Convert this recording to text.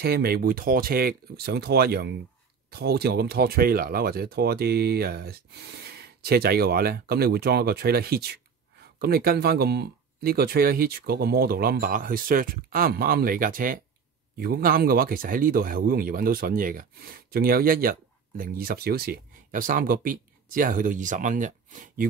車尾會拖車，想拖一樣拖好似我咁拖 trailer 啦，或者拖一啲車仔嘅話咧，咁你會裝一個 trailer hitch。咁你跟翻呢個 trailer hitch 嗰個 model number 去 search 啱唔啱你架車？如果啱嘅話，其實喺呢度係好容易揾到筍嘢嘅。仲有一日零20小時，有三個 bid，只係去到20蚊啫。如